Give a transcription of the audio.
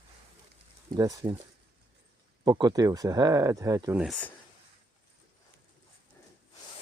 Десь він покотився геть-геть униз.